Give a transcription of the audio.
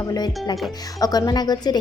লাগে। অকণমান আগত যে।